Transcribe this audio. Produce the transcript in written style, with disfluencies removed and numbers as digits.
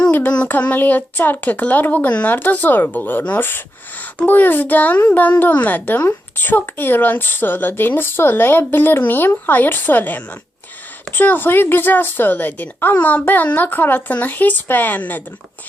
Gibi mükemmeliyetçi erkekler bugünlerde zor bulunur. Bu yüzden ben dönmedim. Çok iğrenç söylediğini söyleyebilir miyim? Hayır, söyleyemem. Çünkü güzel söyledin ama ben nakaratını hiç beğenmedim.